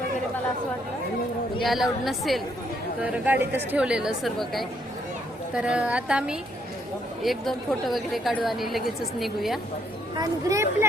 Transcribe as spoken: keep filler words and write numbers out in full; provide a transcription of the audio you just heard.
वगैरे मला असं वाटलं म्हणजे अलाउड नसेल तर गाडीतच ठेवलेलं सर्व काय. तर आता आम्ही एक दोन फोटो वगैरे काढू आणि लगेचच निघूया. आणि ग्रेप.